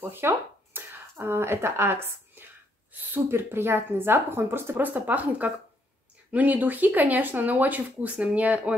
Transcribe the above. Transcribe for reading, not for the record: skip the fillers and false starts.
For Her. Это Axe. Супер приятный запах, он просто пахнет как, ну не духи, конечно, но очень вкусно. Мне он